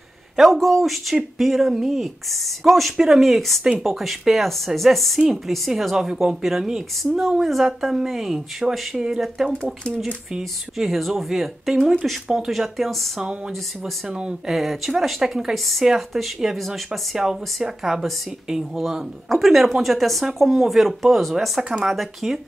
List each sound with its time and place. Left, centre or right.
0.4 s speech: centre
10.3 s speech: centre
14.5 s speech: centre